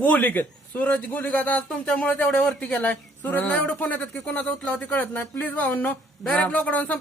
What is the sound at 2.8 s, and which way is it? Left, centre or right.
Speech, left.